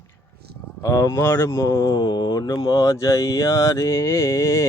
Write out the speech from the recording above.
আমার মন মজাইয়া রে।